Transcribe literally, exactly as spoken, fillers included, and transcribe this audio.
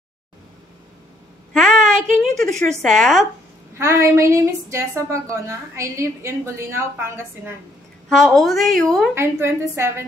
Hi, can you introduce yourself? Hi, my name is Jessa Bagona. I live in Bolinao, Pangasinan. How old are you? I'm twenty-seven.